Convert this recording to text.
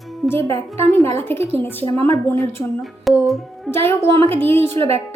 যে ব্যাগটা আমি মেলা থেকে কিনেছিলাম আমার বোনের জন্য। তো যাই হোক, ও আমাকে দিয়ে দিয়েছিলো ব্যাগটা।